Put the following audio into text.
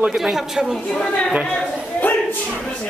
Look at me. Have trouble. Okay.